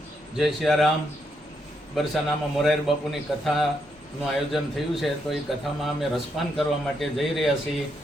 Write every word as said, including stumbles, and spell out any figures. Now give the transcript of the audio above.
જય સિયારામ. બરસાનામાં મોરારી બાપુની કથાનું આયોજન થયું છે, તો એ કથામાં અમે રસપાન કરવા માટે જઈ રહ્યા છીએ.